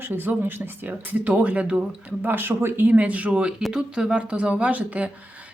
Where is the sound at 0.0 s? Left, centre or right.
Right.